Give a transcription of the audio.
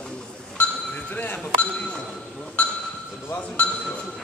Не треба,